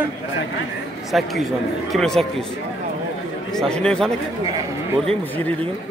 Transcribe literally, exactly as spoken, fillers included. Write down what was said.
Sakkiz yuz mana, ikki million sakkiz yuz. San shundaymi saniki? Ko'rdingmi ziyrakligini?